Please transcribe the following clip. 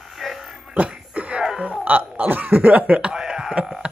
Genuinely scared. I am.